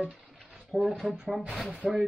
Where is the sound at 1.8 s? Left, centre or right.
Centre.